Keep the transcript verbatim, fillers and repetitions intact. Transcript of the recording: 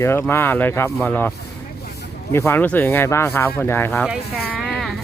เยอะมากเลยครับ มารอ มีความรู้สึกยังไงบ้างครับคุณยายครับ ใจค่ะ